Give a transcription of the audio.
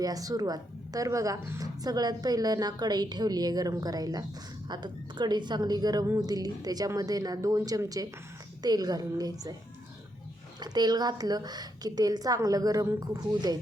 या सुरुवात. तर बघा, सगळ्यात पहिलं ना कढई ठेवली आहे गरम करायला. आता कढई चांगली गरम होऊ दिली, त्याच्यामध्ये ना 2 चमचे तेल घालून घ्यायचं आहे. तेल घातलं की तेल चांगलं गरम होऊ द्यायचं.